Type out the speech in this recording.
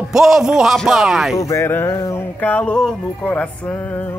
Povo, rapaz! Já verão, calor no coração.